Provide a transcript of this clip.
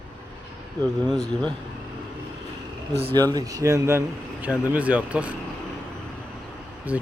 Gördüğünüz gibi biz geldik, yeniden kendimiz yaptık.